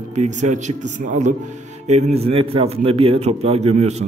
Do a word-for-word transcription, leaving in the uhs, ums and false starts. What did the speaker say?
Bilgisayar çıktısını alıp evinizin etrafında bir yere toprağa gömüyorsunuz.